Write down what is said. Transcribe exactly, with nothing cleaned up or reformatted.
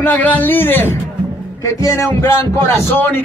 Una gran líder que tiene un gran corazón y